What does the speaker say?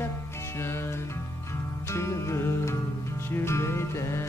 To the rules you lay down.